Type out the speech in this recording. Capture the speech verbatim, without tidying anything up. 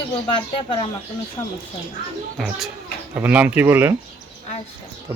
বাড়তে পারে, আমার কোনো সমস্যা নেই। আচ্ছা, আপনার নাম কি বললেন? আচ্ছা।